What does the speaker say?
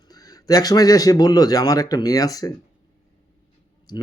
তো একসময় যে সে বলল যে আমার একটা মেয়ে আছে।